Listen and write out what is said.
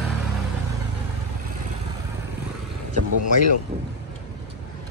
Chùm bung mấy luôn.